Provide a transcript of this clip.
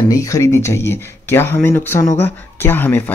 नहीं खरीदनी चाहिए, क्या हमें नुकसान होगा, क्या हमें फ़ायदा।